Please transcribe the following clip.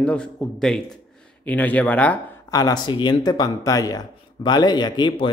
Windows Update y nos llevará a la siguiente pantalla, ¿vale? Y aquí